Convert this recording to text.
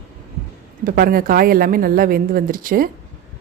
இப்போ பாருங்கள், காய் எல்லாமே நல்லா வெந்து வந்துருச்சு.